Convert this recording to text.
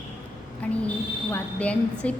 आणि वाद्यांचे.